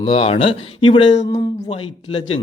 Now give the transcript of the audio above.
ഇവിടെ നിന്നും വൈറ്റില.